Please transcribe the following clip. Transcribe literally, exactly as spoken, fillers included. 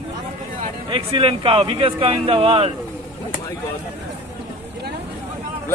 Excellent cow, biggest cow in the world.